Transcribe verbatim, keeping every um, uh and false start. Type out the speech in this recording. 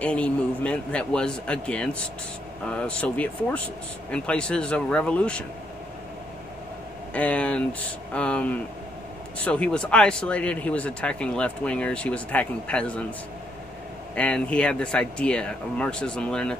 Any movement that was against uh, Soviet forces in places of revolution. And um, so he was isolated, he was attacking left-wingers, he was attacking peasants, and he had this idea of Marxism-Leninism.